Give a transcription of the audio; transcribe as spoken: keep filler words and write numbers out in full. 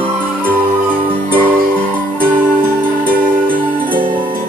(no speech)